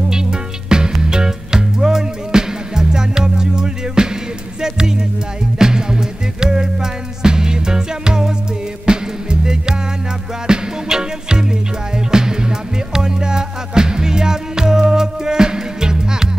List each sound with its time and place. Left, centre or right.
0.1 s music: centre